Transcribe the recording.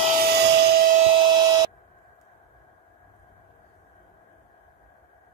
(no speech)